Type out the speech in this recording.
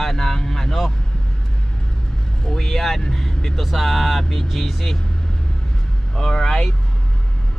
Ng ano, uwian dito sa BGC. Alright.